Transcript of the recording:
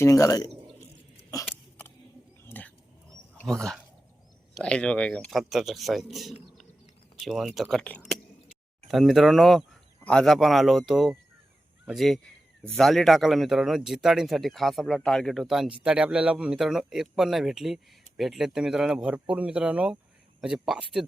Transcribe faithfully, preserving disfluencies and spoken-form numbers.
निघाला बघा साईज बघा, एकदम खतरनाक साईज, जिवंत कटला. तर मित्रांनो, आज आपण आलो होतो म्हणजे जाली टाकायला मित्रांनो, जिताडींसाठी खास आपला टार्गेट होता आणि जिताडी आपल्याला मित्रांनो एक पण नाही भेटली. भेटले तर मित्रांनो भरपूर मित्रांनो, म्हणजे पाच ते.